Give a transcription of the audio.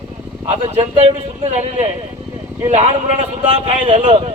आता जनता एवढी सुज्ञ झालेली आहे की लहान मुलांना सुद्धा काय झालं.